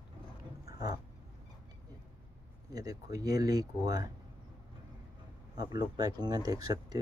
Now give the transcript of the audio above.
हाँ ये देखो, ये लीक हुआ है, आप लोग पैकिंग में देख सकते हो।